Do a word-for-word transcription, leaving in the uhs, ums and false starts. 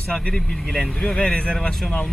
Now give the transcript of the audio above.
Misafiri bilgilendiriyor ve rezervasyon alma.